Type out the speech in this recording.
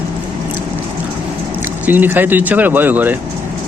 চিংড়ি খাইতে ইচ্ছা করে, ভয়ও করে।